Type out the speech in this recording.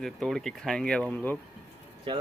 तोड़ के खाएंगे अब हम लोग।